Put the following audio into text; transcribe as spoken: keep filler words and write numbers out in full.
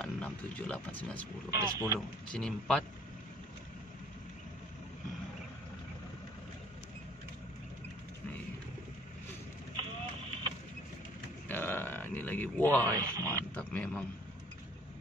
enam, tujuh, delapan, sembilan, sepuluh. Ada sepuluh. Sini empat. Hmm. Nih. Nah, ini lagi. Wah, mantap memang.